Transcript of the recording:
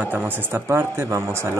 Matamos esta parte, vamos al